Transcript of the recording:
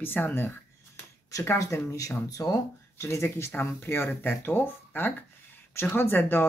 wpisanych przy każdym miesiącu, czyli z jakichś tam priorytetów, tak? Przechodzę do